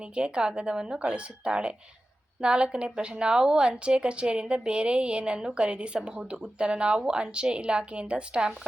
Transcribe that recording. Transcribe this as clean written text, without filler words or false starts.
ಕಾಗದವನ್ನು ಕಳಿಸುತ್ತಾಳೆ. ನಾಲ್ಕನೇ ಪ್ರಶ್ನೆ, ನಾವು ಅಂಚೆ ಕಚೇರಿಯಿಂದ ಬೇರೆ ಏನನ್ನು ಖರೀದಿಸಬಹುದು? ಉತ್ತರ, ನಾವು ಅಂಚೆ ಇಲಾಖೆಯಿಂದ ಸ್ಟ್ಯಾಂಪ್.